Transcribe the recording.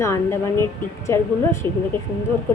আন্দামানের পিকচারগুলো, সেগুলোকে সুন্দর করে।